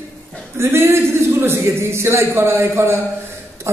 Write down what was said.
Preliminary জিনিসগুলো শিখেছি, সেলাই করা, এ করা।